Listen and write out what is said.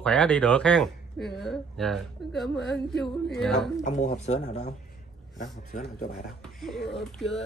Khỏe đi được ha. Dạ. Dạ. Cảm ơn chú. Dạ. Ông mua hộp sữa nào đâu? Đâu hộp sữa nào cho bà đâu? Hộp sữa.